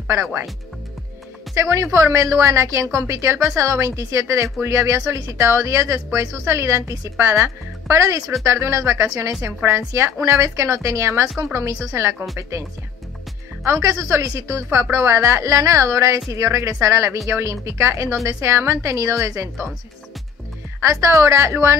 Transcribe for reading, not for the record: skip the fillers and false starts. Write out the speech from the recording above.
Paraguay. Según informes, Luana, quien compitió el pasado 27 de julio, había solicitado días después su salida anticipada para disfrutar de unas vacaciones en Francia, una vez que no tenía más compromisos en la competencia. Aunque su solicitud fue aprobada, la nadadora decidió regresar a la Villa Olímpica, en donde se ha mantenido desde entonces. Hasta ahora, Luana